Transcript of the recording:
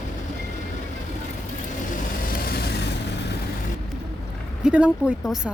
Dito lang po ito sa